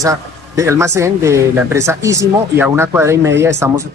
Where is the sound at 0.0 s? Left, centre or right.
Centre.